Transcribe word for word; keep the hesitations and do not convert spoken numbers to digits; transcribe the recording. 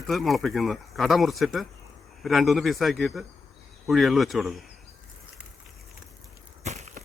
മുളപ്പിക്കുന്നത് കട മുറിച്ചിട്ട് രണ്ട് മൂന്ന് പീസാക്കിയിട്ട് കുഴികളിൽ വെച്ച് കൊടുക്കും.